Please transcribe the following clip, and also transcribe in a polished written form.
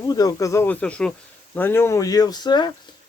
Буде. Оказалося, що на ньому є все.